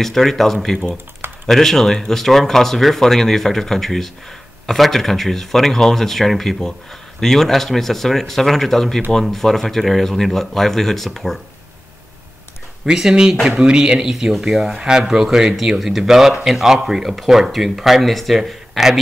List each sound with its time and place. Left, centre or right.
0.0 s speech: centre
12.8 s speech: centre